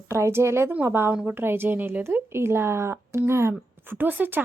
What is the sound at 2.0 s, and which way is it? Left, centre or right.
Speech, right.